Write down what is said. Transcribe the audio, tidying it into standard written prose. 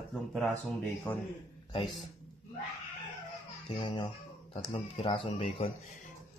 Tatlong pirasong bacon, guys. Tingnan nyo, tatlong pirasong bacon.